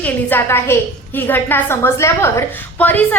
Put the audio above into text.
केली जात आहे. ही घटना समजल्यावर परिसर.